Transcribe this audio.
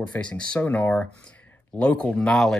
Forward-facing sonar, local knowledge.